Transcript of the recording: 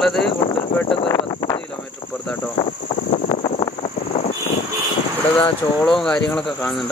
ഉള്ളത് ഗുണ്ടൽപേട്ടക്ക് ഒരു 10 കിലോമീറ്റർ ഇപ്പുറത്താട്ടോ. ഇവിടെ ചോളവും കാര്യങ്ങളൊക്കെ കാണുന്നുണ്ട്.